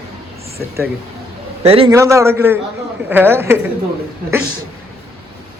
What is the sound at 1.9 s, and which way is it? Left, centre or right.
A man's voice, centre.